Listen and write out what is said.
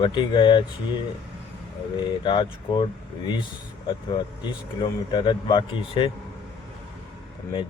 વટી ગયા છીએ. હવે રાજકોટ 20 અથવા 30 કિલોમીટર જ બાકી છે. તમે.